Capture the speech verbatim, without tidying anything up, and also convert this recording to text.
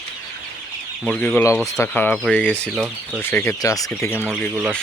মুরগিগুলো অবস্থা খারাপ হয়ে গেছিলো, তো সেক্ষেত্রে আজকে থেকে মুরগিগুলো।